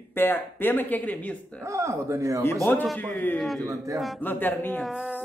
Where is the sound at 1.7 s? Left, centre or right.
Right.